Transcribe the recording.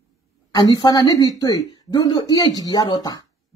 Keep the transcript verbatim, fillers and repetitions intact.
Ani fana ne b'i to yen don dɔ, i ye jigiya dɔ ta.